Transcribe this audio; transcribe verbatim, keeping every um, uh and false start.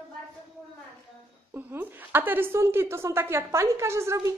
Bardzo pomaga. Mhm. A te rysunki to są takie, jak pani każe zrobić,